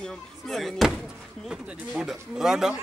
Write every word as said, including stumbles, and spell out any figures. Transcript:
Buda, rada.